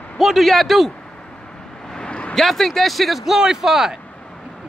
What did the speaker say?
What do y'all do? Y'all think that shit is glorified?